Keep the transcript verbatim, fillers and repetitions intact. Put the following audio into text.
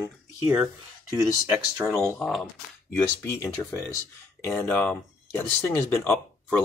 Here to this external um, U S B interface. And um, yeah, this thing has been up for